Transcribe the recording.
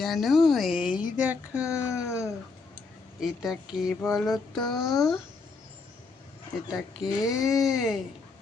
জানো, এই দেখো, এটা কে বলো তো? এটা কে?